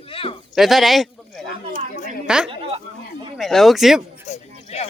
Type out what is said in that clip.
ได้เท่าไหร่ ฮะ ได้ 60